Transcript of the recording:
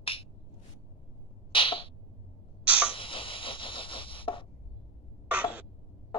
(no speech)